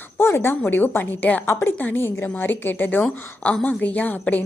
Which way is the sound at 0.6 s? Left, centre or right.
Left.